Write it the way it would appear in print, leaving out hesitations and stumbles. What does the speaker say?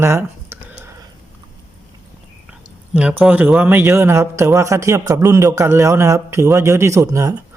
นะ นะครับก็ถือว่าไม่เยอะนะครับ แต่ว่าถ้าเทียบกับรุ่นเดียวกันแล้วนะครับ ถือว่าเยอะที่สุดนะ